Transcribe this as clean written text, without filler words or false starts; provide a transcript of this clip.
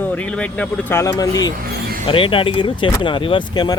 Reel పెట్టినప్పుడు చాలామంది rate అడిగిర్రు, చెప్పిన. Reverse camera.